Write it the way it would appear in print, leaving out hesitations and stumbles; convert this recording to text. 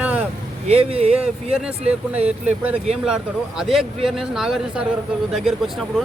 ఏ fearness లేకుండా ఎప్పుడైతే గేమ్లు ఆడతాడో అదే ఫియర్నెస్ నాగార్జున సార్ గారి దగ్గరికి వచ్చినప్పుడు.